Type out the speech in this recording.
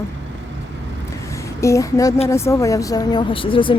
І неодноразово я вже у нього зрозуміла.